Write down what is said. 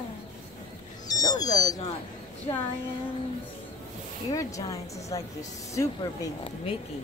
Those are not giants. Your giants is like your super big Mickey.